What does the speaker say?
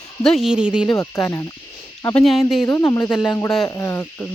ഇത് ഈ രീതിയിൽ വെക്കാനാണ്. അപ്പം ഞാൻ എന്ത് ചെയ്തു, നമ്മളിതെല്ലാം കൂടെ.